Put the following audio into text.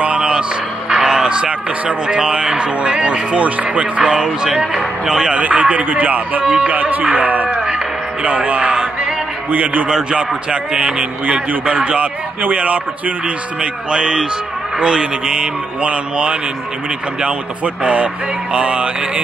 On us, sacked us several times, or forced quick throws, and you know, yeah, they did a good job. But we've got to, we got to do a better job protecting, and we got to do a better job. You know, we had opportunities to make plays early in the game, one-on-one, and we didn't come down with the football. And